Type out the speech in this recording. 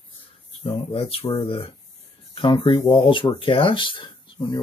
So that's where the concrete walls were cast. So when you're